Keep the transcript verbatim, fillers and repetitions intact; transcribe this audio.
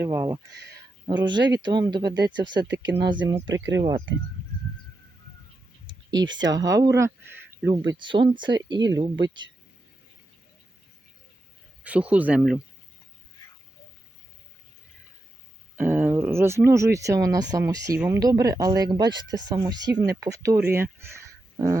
Рожеві, то вам доведеться все-таки на зиму прикривати. І вся гаура любить сонце і любить суху землю. Розмножується вона самосівом добре, але, як бачите, самосів не повторює.